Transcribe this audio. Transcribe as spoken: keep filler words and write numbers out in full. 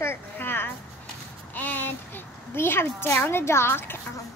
Craft, and we have down the dock. Um,